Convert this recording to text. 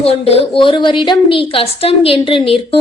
கொண்டு ஒருவரிடம் நீ கஷ்டம் என்று நிற்கும்.